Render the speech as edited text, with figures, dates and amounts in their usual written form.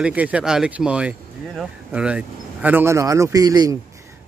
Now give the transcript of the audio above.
Galing kay Sir Alex Moy. Yun, oh. Alright. Anong feeling?